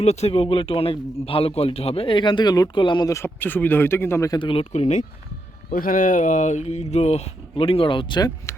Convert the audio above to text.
থেকে ওগুলো একটু অনেক ভালো কোয়ালিটি হবে। এখান থেকে লোড করলে আমাদের সবচেয়ে সুবিধা হইতো, কিন্তু আমরা এখান থেকে লোড করি নাই। ওইখানে লোডিং করা হচ্ছে।